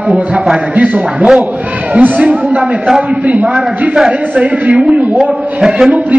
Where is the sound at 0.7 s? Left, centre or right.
Right.